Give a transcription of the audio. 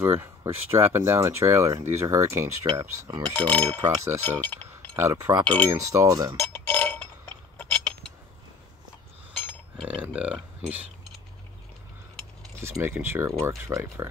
We're strapping down a trailer. These are HurriCaine straps, and we're showing you the process of how to properly install them. And he's just making sure it works right for